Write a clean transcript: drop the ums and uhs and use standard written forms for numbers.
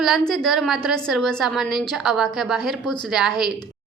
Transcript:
फुलांचे दर मात्र सर्वसामान्यांच्या आवाक्याबाहेर पोचले आहेत.